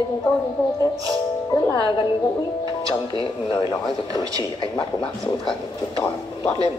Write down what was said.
Chúng tôi sẽ rất là gần gũi. Trong cái lời nói rồi cử chỉ, ánh mắt của bác cũng toát lên.